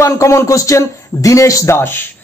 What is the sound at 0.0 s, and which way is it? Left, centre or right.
A man's voice, left.